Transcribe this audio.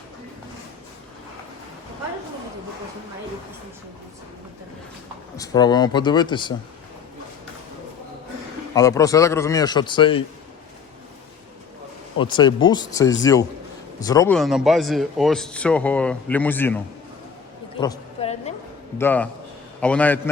Покажеш мені, бо знімає якісь інші буси в інтернеті? Спробуємо подивитися. Але просто я так розумію, що оцей бус, цей ЗІЛ, зроблений на базі ось цього лімузину. Просто. Перед ним? Да. А вона навіть.